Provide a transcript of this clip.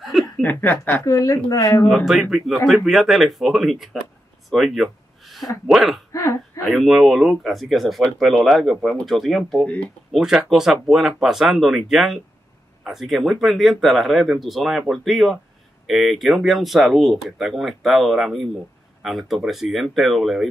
Con look nuevo. No estoy vía telefónica, soy yo. Bueno, hay un nuevo look, así que se fue el pelo largo después de mucho tiempo. Sí. Muchas cosas buenas pasando, Nick Jan. Así que muy pendiente a las redes en Tu Zona Deportiva. Quiero enviar un saludo que está conectado ahora mismo a nuestro presidente de.